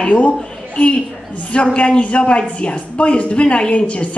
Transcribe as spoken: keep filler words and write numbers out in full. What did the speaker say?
Maju i zorganizować zjazd, bo jest wynajęcie.